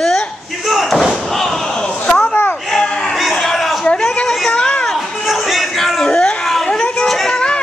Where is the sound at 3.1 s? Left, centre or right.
Centre.